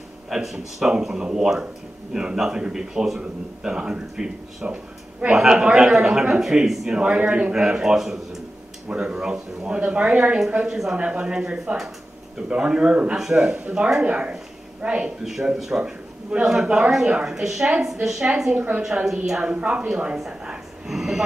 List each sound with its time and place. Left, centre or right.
0.3 s speech: centre
7.0 s speech: right
7.5 s speech: centre
8.8 s speech: centre
10.7 s speech: centre
11.0 s speech: right
13.1 s speech: centre
14.0 s speech: right
15.2 s speech: centre
15.8 s a man's voice: right
16.9 s speech: centre
19.5 s speech: right
20.2 s a sound: centre